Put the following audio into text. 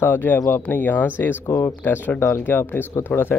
साथ जो है वो आपने यहाँ से इसको टेस्टर डाल के आपने इसको थोड़ा सा।